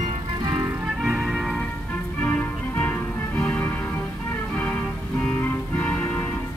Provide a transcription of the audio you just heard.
(no speech)